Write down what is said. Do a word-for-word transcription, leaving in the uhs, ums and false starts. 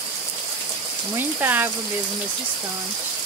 Muita água mesmo nesse instante.